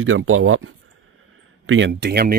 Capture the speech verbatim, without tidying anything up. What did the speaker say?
Gonna blow up, being damn near.